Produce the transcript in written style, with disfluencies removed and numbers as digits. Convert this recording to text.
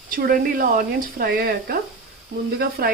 చూడండి, ఇలా onions fry అయ్యాక ముందుగా ఫ్రై